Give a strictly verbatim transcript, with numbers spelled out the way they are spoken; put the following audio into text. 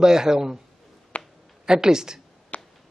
Buy a home, at least.